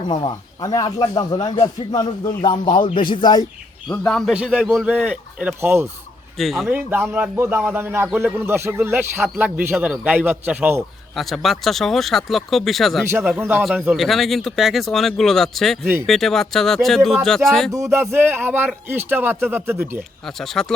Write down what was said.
মামা আমি 8 লাখ দাম চাই, আমি ব্যবসায়িক মানুষ, যদি দাম ভালো বেশি চাই, যদি দাম বেশি চাই বলবে এটা ফলস। আমি দাম রাখবো, দামাদামি না করলে কোনো দর্শক বললে 7,20,000 গাই বাচ্চা সহ। আচ্ছা, বাচ্চা সহ 7,20,000। 20,000, কোনো দামাদামি চলবে না। এখানে কিন্তু প্যাকেজ অনেকগুলো যাচ্ছে, পেটে বাচ্চা যাচ্ছে, দুধ যাচ্ছে, দুধ আছে, আবার ইস্টা বাচ্চা যাচ্ছে দুটি। আচ্ছা, 7।